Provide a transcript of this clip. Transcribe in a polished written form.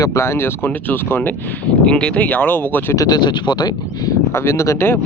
Plan చేసుకోండి, చూసుకోండి. ఇంకైతే యాడో ఒక చెట్టు అయితే చచ్చిపోతాయి అవి, ఎందుకంటే.